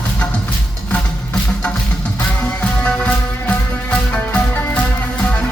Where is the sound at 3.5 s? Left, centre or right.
Centre.